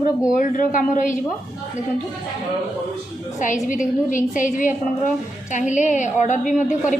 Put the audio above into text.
ଗୋଲ୍ଡର କାମ ରହିଯିବ। ଦେଖନ୍ତୁ, ସାଇଜ୍ ବି ଦେଖନ୍ତୁ, ରିଙ୍ଗ ସାଇଜ୍ ବି ଆପଣଙ୍କର ଚାହିଁଲେ ଅର୍ଡ଼ର ବି ମଧ୍ୟ କରି।